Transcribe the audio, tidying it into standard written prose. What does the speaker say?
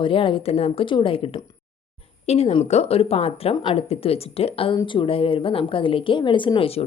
ഒരേ അളവിൽ തന്നെ നമുക്ക് ചൂടായി കിട്ടും. ഇനി നമുക്ക് ഒരു പാത്രം അടുപ്പത്ത് വെച്ചിട്ട് അതൊന്ന് ചൂടായി വരുമ്പോൾ നമുക്കതിലേക്ക് വെളിച്ചെണ്ണ ഒഴിച്ചു.